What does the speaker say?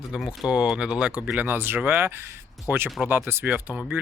Тому хто недалеко біля нас живе, хоче продати свій автомобіль.